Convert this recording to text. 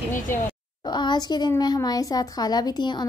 तो आज के दिन में हमारे साथ खाला भी थी।